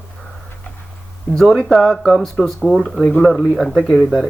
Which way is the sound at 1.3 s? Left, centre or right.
Left.